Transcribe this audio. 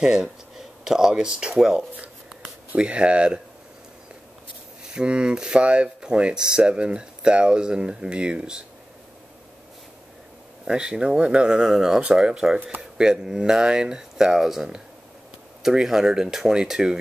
10th to August 12th, we had 5.7 thousand views. Actually, you know what? No. I'm sorry. We had 9,322